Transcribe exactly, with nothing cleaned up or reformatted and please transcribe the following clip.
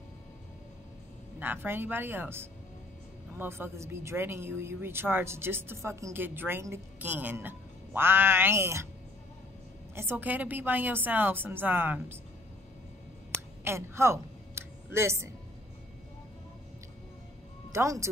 Not for anybody else. The motherfuckers be draining you. You recharge just to fucking get drained again. Why? It's okay to be by yourself sometimes. And ho, listen. Don't do